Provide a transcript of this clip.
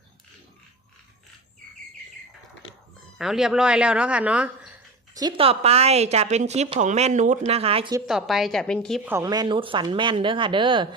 เอาเรียบร้อยแล้วเนาะค่ะเนาะ คลิปต่อไปจะเป็นคลิปของแม่นุชนะคะ คลิปต่อไปจะเป็นคลิปของแม่นุชฝันแม่นเด้อค่ะเด้อ